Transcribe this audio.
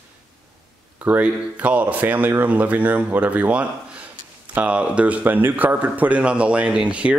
Great, call it a family room, living room, whatever you want. There's been new carpet put in on the landing here.